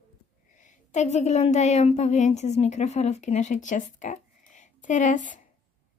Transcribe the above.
Tak wyglądają po wyjęciu z mikrofalówki nasze ciastka. Teraz